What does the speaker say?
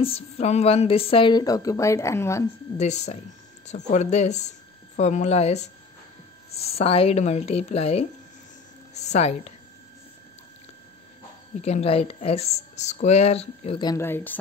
From one this side it occupied and one this side. So for this formula is side multiply side. You can write s square, you can write.